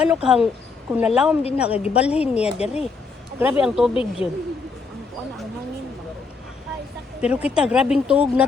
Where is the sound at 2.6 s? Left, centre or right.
Left.